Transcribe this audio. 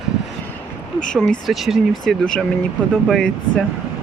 Ну що, місто Чернівці дуже мені подобається.